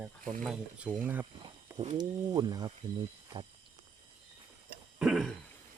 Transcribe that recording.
ต้นไม้สูงนะครับพูนนะครับเห็นมือตัด